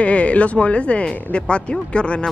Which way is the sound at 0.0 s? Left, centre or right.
Left.